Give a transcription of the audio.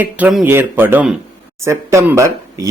முன்னேற்றம் ஏற்படும். செப்டம்பர்.